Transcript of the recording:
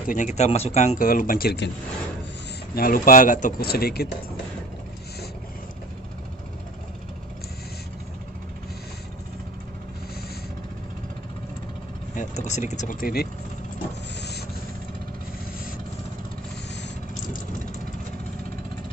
Waktunya kita masukkan ke lubang jerigen. Jangan lupa agak tekuk sedikit. Ya, tekuk sedikit seperti ini.